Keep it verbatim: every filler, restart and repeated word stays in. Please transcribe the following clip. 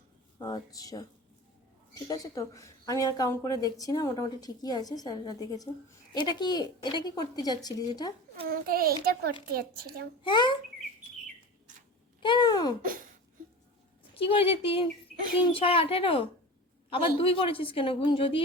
আচ্ছা, ঠিক আছে। তো আমি আর কাউন্ট করে দেখছি না, মোটামুটি ঠিকই আছে, স্যাররা দেখেছে। এটা কি এটা কি করতে যাচ্ছিলিস এটা? আমাকে এইটা করতে যাচ্ছিলাম। হ্যাঁ, কেন? কি করেছে? তিন তিন ছয় আঠেরো, আবার দুই করেছিস কেন গুণ যদি?